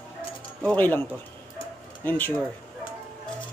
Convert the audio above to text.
Okay lang to. I'm sure.